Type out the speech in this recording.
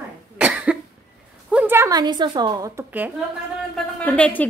혼자만 있어서 어떡해? 근데 지금.